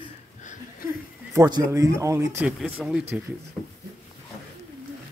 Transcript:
Fortunately, only tickets, only tickets.